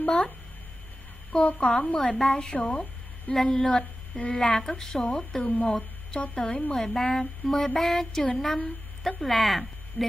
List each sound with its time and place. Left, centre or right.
0.0 s speech: left
1.3 s a child's voice: left
2.0 s mantra: centre
2.5 s a woman's voice: left
4.4 s mantra: centre
5.4 s a child's voice: left
6.7 s mantra: centre
9.0 s speech: centre